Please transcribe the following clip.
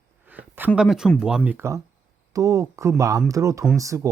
탕감해 주면 뭐합니까? 또 그 마음대로 돈 쓰고.